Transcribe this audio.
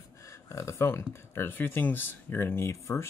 the phone. There's a few things you're going to need first.